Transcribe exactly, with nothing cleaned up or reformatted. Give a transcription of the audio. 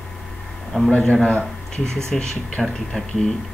আমরা যারা থিসিসের শিক্ষার্থী থাকি।